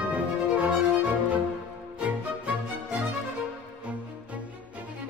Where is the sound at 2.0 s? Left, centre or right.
Right.